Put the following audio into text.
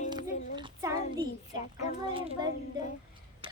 चांदीचा कमरबंद.